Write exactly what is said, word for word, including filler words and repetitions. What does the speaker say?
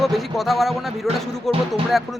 বেশি কথা বাড়াবো না, ভিডিওটা শুরু করবো। তোমরা এখনো।